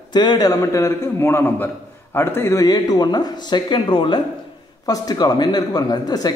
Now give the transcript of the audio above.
Third element என்ன இருக்குது? மூணாம் நம்பர். அடுத்து இது A21 second ரோவில் first காலம் என்ன இருக்குது பாருங்க. இந்த.